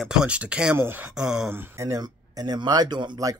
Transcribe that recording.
Punched the camel. And then my dorm, like.